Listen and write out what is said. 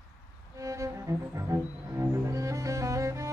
(no speech)